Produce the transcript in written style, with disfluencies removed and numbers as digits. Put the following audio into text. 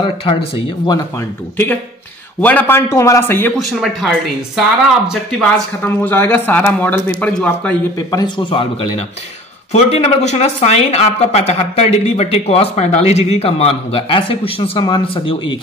Third सही है, 1/2, ठीक है, 1/2 हमारा सही है। क्वेश्चन नंबर 13, सारा ऑब्जेक्टिव आज खत्म हो जाएगा, सारा मॉडल पेपर जो आपका ये पेपर है इसको सॉल्व कर लेना। 14 नंबर क्वेश्चन है, साइन आपका 75 डिग्री बटे कॉस 45 डिग्री का मान होगा। ऐसे क्वेश्चन का मान सदैव एक।